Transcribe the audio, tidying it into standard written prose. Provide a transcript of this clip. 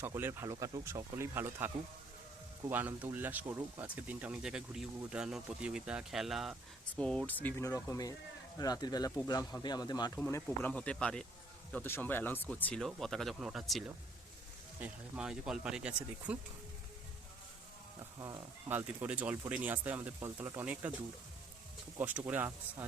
সকলের ভালো কাটুক, সকলেই ভালো থাকুক, খুব আনন্দ উল্লাস করুক। আজকের দিনটা অনেক জায়গায় ঘুরিয়ে ঘুরানোর প্রতিযোগিতা, খেলা, স্পোর্টস, বিভিন্ন রকমের। রাতের বেলা প্রোগ্রাম হবে, আমাদের মাঠও মনে প্রোগ্রাম হতে পারে, যত সম্ভব অ্যানাউন্স করছিল পতাকা যখন ওঠাচ্ছিল। এইভাবে মা এই যে কলপারে গেছে দেখুন। হ্যাঁ, বালতিতে করে জল ভরে নিয়ে আসতে হয়। আমাদের কলতলাটা অনেকটা দূর, খুব কষ্ট করে।